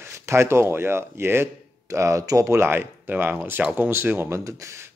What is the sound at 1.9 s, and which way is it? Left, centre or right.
Speech, right.